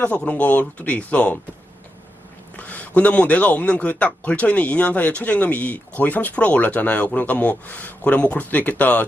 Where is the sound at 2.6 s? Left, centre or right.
Left.